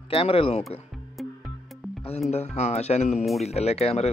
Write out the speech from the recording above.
ക്യാമറയിൽ നോക്ക്. അതെന്താ? ആ ആശാനിന്ന് മൂടില്ല അല്ലേ ക്യാമറയിൽ?